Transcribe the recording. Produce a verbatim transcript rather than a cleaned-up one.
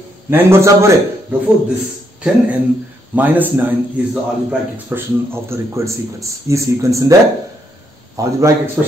Nine കുറച്ചാൽ പോരെ? Therefore, this ten n minus nine is the algebraic expression of the required sequence. ഈ സീക്വൻസിന്റെ algebraic expression.